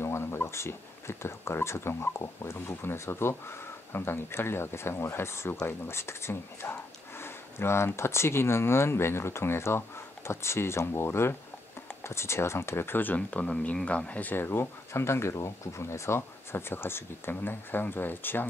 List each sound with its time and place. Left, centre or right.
0.0 s speech: left